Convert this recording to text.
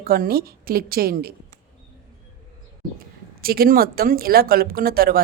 ఐకాన్ని క్లిక్ చేయండి. చికెన్ మొత్తం ఇలా కలుపుకున్న తర్వాత.